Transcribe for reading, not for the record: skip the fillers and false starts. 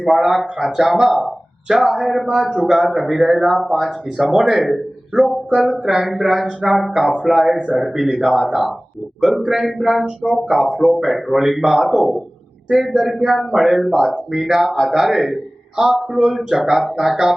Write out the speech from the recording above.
વાળા ખાંચામાં જાહેરમાં જુગાર રમી રહેલા પાંચ ઇસમોને લોકલ ક્રાઇમ બ્રાન્ચના કાફલાએ ઝડપી લીધા હતા. લોકલ ક્રાઇમ બ્રાન્ચનો કાફલો પેટ્રોલિંગમાં હતો, તે દરમિયાન મળેલ બાતમીના આધારે આખલોલ જકાતનાકા.